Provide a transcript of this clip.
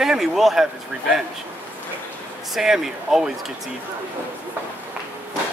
Sammy will have his revenge. Sammy always gets even.